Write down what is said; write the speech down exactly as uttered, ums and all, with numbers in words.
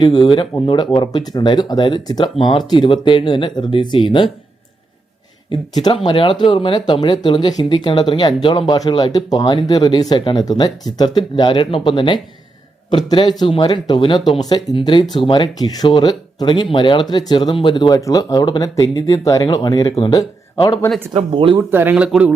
വിവരം ഒന്നുകൂടെ ഉറപ്പിച്ചിട്ടുണ്ടായിരുന്നു. അതായത് ചിത്രം മാർച്ച് ഇരുപത്തിയേഴിന് തന്നെ റിലീസ് ചെയ്യുന്നത്. ചിത്രം മലയാളത്തിൽ പുറമെ തമിഴ്, തെലുങ്ക്, ഹിന്ദി, കന്നഡ തുടങ്ങിയ അഞ്ചോളം ഭാഷകളായിട്ട് പാൻ ഇന്ത്യ റിലീസായിട്ടാണ് എത്തുന്നത്. ചിത്രത്തിൽ ലാലേട്ടനൊപ്പം തന്നെ പൃഥ്വിരാജ് സുകുമാരൻ, ടൊവിനോ തോമസ്, ഇന്ദ്രജിത് സുകുമാരൻ, കിഷോർ തുടങ്ങി മലയാളത്തിലെ ചെറുതും വലുതുമായിട്ടുള്ള അതോടൊപ്പം തന്നെ തെന്നിന്ത്യൻ താരങ്ങളും അണിനിരക്കുന്നുണ്ട്. അതോടൊപ്പം തന്നെ ചിത്രം ബോളിവുഡ് താരങ്ങളെ കൂടി.